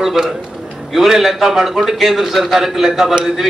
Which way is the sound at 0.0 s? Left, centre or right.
Centre.